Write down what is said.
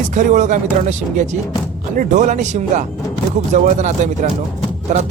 हीच खरी ओळख आहे मित्रांनो शिमग्याची. आणि ढोल आणि शिमगा हे खूप जवळचं नातं आहे मित्रांनो. तर आता.